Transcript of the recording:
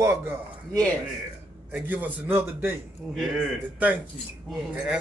Are God. Yes. And give us another day. Yeah. To thank you. And